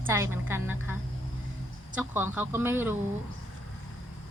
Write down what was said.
ใจเหมือนกันนะคะ เจ้าของเขาก็ไม่รู้